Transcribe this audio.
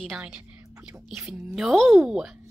We don't even know.